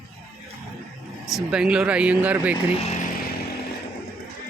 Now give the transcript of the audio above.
Bengaluru Iyengar bakery.